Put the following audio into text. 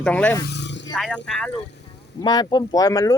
ต้องเล่ม สายรองเท้าหลุด ไม่ผมปล่อยมันหลุด